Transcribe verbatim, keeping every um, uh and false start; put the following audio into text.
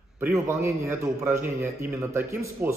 При выполнении этого упражнения именно таким способом